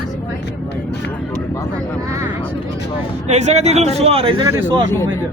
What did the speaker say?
এই জায়গা দিয়ে গেলাম সোয়ার, এই জায়গা দিয়ে সোয়ার।